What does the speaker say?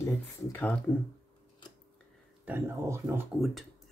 Letzten Karten dann auch noch gut.